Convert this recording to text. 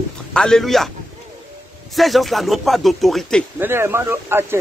Alléluia. Ces gens-là n'ont pas d'autorité.